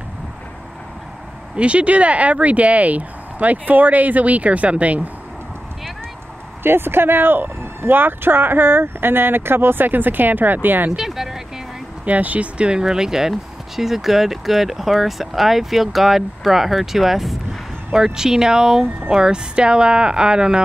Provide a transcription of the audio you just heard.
You should do that every day, like 4 days a week or something. Cantering? Just come out, walk, trot her, and then a couple of seconds of canter at the end. She's getting better at cantering. Yeah, she's doing really good. She's a good, good horse. I feel God brought her to us. Or Chino or Stella, I don't know.